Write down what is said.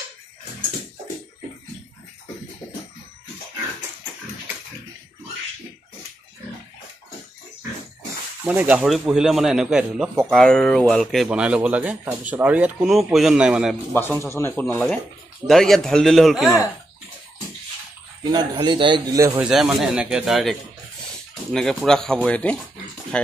মানে গাহৰি পুহিলে মানে এনেকুৱাই ধৰি লওক, পকাৰ ৱালকে বনাই ল'ব লাগে। তাৰপিছত আৰু ইয়াত কোনো প্ৰয়োজন নাই, মানে বাচন চাচন একো নালাগে, ডাইৰেক্ট ইয়াত ঢালি দিলে হ'ল। কিনাৰত ঢালি ডাইৰেক্ট দিলে হৈ যায়। মানে এনেকৈ ডাইৰেক্ট এনেকৈ পূৰা খাব সিহঁতি। খাই।